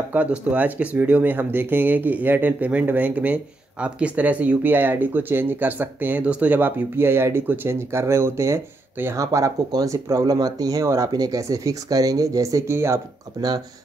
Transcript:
आपका। दोस्तों आज के इस वीडियो में हम देखेंगे कि Airtel payment bank में आप किस तरह से UPI ID को चेंज कर सकते हैं। दोस्तों जब आप UPI ID को चेंज कर रहे होते हैं तो यहाँ पर आपको कौन सी प्रॉब्लम आती है और आप इन्हें कैसे फिक्स करेंगे। जैसे कि आप अपना